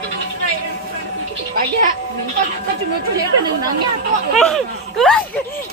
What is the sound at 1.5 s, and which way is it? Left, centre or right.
Speech, right.